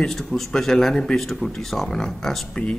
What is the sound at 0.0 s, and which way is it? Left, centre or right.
Speech, centre.